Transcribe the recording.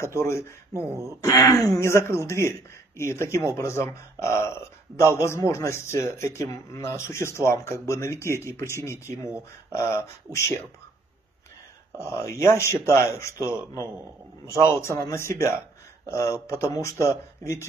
Который, ну, не закрыл дверь и таким образом дал возможность этим существам как бы налететь и причинить ему ущерб. Я считаю, что, ну, жаловаться надо на себя, потому что ведь